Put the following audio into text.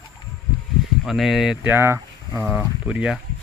અને ત્યાં તુરિયા.